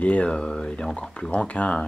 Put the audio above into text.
Il est encore plus grand qu'un.